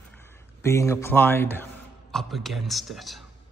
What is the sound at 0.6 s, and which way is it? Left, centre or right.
A man's voice, centre.